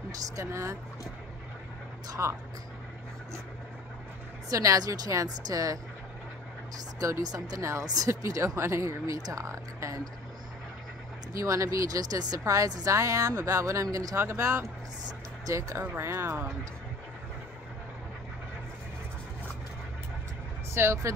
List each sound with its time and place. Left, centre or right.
0.4 s speech: right
2.2 s speech: right
4.5 s a woman's voice: right
7.0 s speech: right
11.3 s speech: right
15.0 s music: right
15.9 s speech: right
20.7 s speech: right